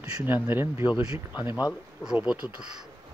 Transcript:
Düşünenlerin biyolojik animal robotudur.